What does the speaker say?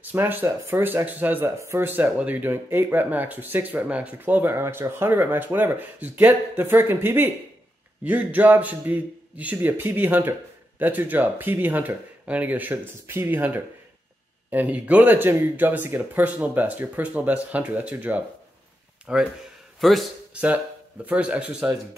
Smash that first exercise, that first set, whether you're doing 8 rep max or 6 rep max or 12 rep max or 100 rep max, whatever. Just get the freaking PB. Your job should be, you should be a PB hunter. That's your job, PB hunter. I'm going to get a shirt that says PB hunter. And you go to that gym, your job is to get a personal best, your personal best hunter. That's your job. All right, first set, the first exercise, you